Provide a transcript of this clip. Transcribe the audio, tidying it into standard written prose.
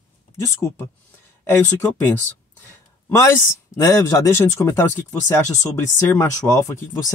Desculpa. É isso que eu penso. Mas, né, já deixa aí nos comentários o que que você acha sobre ser macho alfa, o que que você